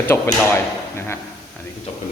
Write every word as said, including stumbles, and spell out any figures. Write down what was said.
กระจกเป็นรอยนะฮะ อันนี้กระจกเป็น